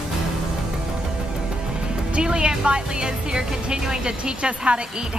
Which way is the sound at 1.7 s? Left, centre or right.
Right.